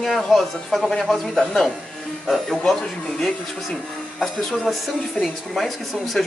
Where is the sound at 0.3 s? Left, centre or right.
Centre.